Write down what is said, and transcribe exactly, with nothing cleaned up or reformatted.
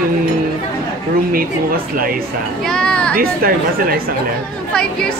Yung roommate mo was Liza. Yeah. This time ba si Liza ulit? Five years.